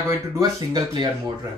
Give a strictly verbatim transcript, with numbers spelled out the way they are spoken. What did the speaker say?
Going to do a single player mode run.